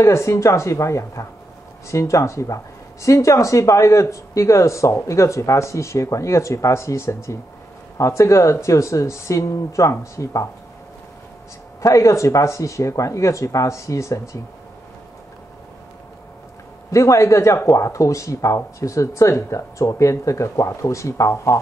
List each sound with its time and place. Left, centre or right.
0.0 s speech: left
11.8 s speech: left
16.9 s speech: left